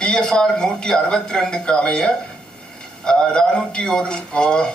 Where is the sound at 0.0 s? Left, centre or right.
Centre.